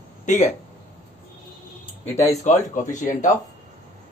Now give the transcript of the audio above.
ठीक है, eta is called coefficient of।